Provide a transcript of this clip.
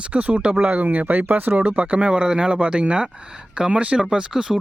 Suitable ஆகுங்க. Bypass road பக்கமே வர்றதுனால பார்த்தீங்கன்னா கமர்ஷியல் பர்பஸ்க்கு.